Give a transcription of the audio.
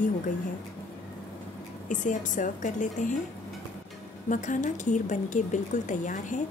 हो गई है। इसे अब सर्व कर लेते हैं। मखाना खीर बनके बिल्कुल तैयार है।